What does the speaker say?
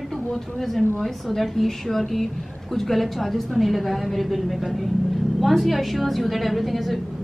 To go through his invoice so that he sure कि कुछ गलत चार्जेस तो नहीं लगाया है मेरे बिल में करके। Once he assures you that everything is